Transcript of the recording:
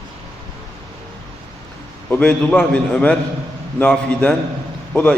Ubeydullah bin Ömer Nafi'den, o da